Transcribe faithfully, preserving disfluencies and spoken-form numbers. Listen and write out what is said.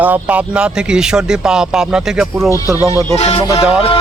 পাবনা থেকে ঈশ্বরদী, পাবনা থেকে পুরো উত্তরবঙ্গ দক্ষিণবঙ্গ যাওয়ার।